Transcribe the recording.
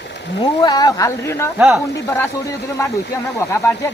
હું આ હાલ રહ્યું ને કુંડી ભરા છોડી કીધું મારા ડોશી હમણાં બોખા પાડશે.